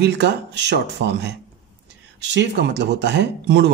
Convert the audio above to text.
का short form है। शेव का मतलब होता है मुड़वा।